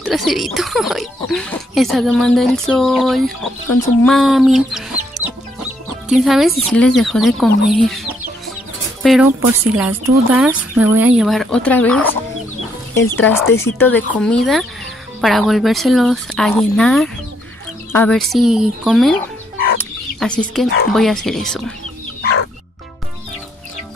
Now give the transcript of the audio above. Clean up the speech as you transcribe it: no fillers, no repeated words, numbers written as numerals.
Traserito. Está tomando el sol con su mami. Quién sabe si sí les dejó de comer. Pero por si las dudas, me voy a llevar otra vez el trastecito de comida para volvérselos a llenar. A ver si comen. Así es que voy a hacer eso.